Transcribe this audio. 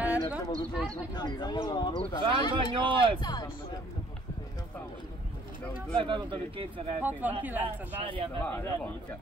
Sárga 8! Lehet azt mondtad, hogy kétszer eltér. 69-es. Várjál, van.